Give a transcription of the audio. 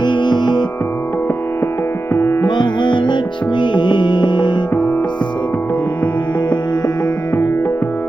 ಮಹಾಲಕ್ಷ್ಮಿಯೇ ಸತಿ.